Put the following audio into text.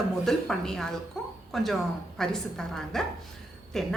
முதல் பணியாளுக்கும் கொஞ்சம் பரிசு தராங்க.